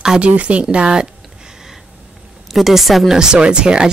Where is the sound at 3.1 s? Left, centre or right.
Centre.